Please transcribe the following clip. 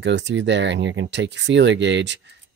Go through there and you're going to take your feeler gauge.